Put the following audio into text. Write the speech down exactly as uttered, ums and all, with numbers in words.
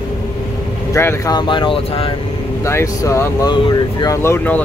Drive the combine all the time. Nice to unload, or if you're unloading all the